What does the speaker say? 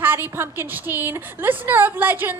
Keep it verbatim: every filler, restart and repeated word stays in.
Patty Pumpkinstein, listener of legends.